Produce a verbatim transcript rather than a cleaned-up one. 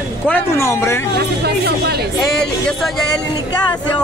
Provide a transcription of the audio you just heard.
¿Cuál es tu nombre? La situación, ¿cuál es? El, yo soy Yaeli Nicasio.